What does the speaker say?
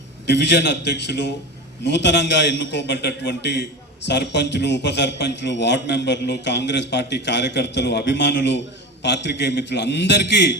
Division అధ్యక్షులు, నూతనంగా ఎన్నుకోబడ్డటువంటి సర్పంచులు, ఉప సర్పంచులు, వార్డు మెంబర్లు, కాంగ్రెస్ పార్టీ కార్యకర్తలు, అభిమానులు, పాత్రికేయ మిత్రులు అందరికీ.